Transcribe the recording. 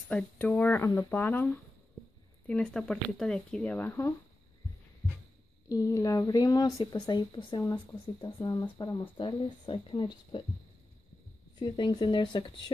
A door on the bottom. Tiene esta puertita de aquí de abajo. Y la abrimos y pues ahí puse unas cositas nada más para mostrarles. So I kind of just put a few things in there so I could show.